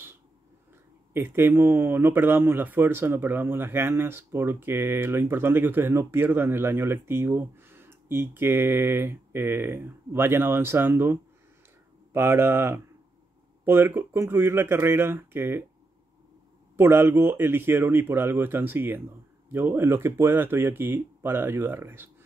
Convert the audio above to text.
Estemos, no perdamos la fuerza, no perdamos las ganas, porque lo importante es que ustedes no pierdan el año lectivo y que vayan avanzando para poder concluir la carrera que por algo eligieron y por algo están siguiendo. Yo, en lo que pueda, estoy aquí para ayudarles.